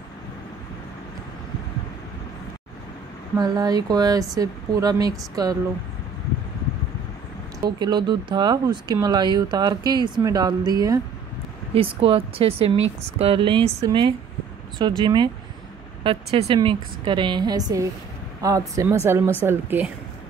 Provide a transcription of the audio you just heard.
मलाई को ऐसे पूरा मिक्स कर लो। 2 किलो दूध था, उसकी मलाई उतार के इसमें डाल दी है। इसको अच्छे से मिक्स कर लें, इसमें सूजी में अच्छे से मिक्स करें, ऐसे हाथ से मसल मसल के।